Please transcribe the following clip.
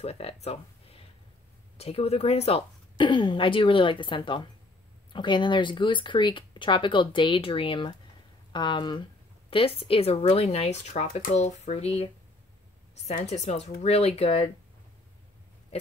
With it. So take it with a grain of salt. I do really like the scent though. Okay, and then there's Goosecreek Tropical Daydream. This is a really nice tropical fruity scent. It smells really good. It